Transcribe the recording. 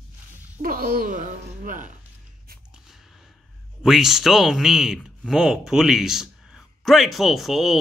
We still need more pulleys. Grateful for all.